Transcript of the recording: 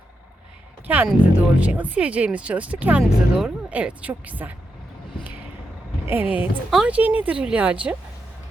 Kendimize doğru çekelim. Sileceğimiz çalıştı. Kendimize doğru. Evet, çok güzel. Evet. AC nedir Hülya'cığım?